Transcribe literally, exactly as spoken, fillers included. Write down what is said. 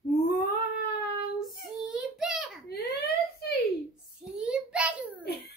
Wow! እሺ።